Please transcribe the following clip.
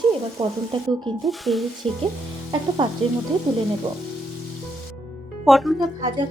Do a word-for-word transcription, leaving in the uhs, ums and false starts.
এবার পটলটাকেও কিন্তু তেল ছেঁকে একটা পাত্রের মধ্যে তুলে নেব। পটলটা ভাজা।